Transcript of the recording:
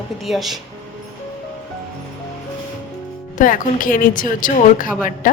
ওকে দিয়ে আসি। তো এখন খেয়ে নিচ্ছে হচ্ছে ওর খাবারটা।